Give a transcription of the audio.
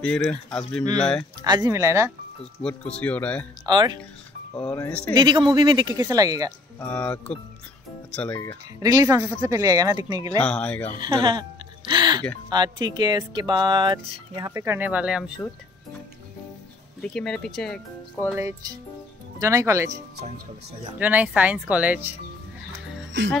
फिर आज भी मिला है। आज ही मिला है ना? बहुत खुशी हो रहा है। और ऐसे दीदी को मूवी में देख के कैसा लगेगा? खूब अच्छा लगेगा। रिलीज होने से सबसे पहले आएगा ना देखने के लिए? हाँ आएगा, ठीक है। ठीक है, उसके बाद यहाँ पे करने वाले हैं हम शूट। देखिए मेरे पीछे college, Jonai college, science college, Jonai science college.